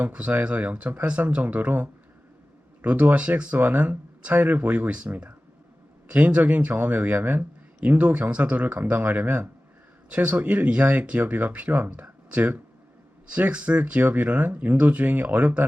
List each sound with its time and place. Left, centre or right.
0.0 s speech: centre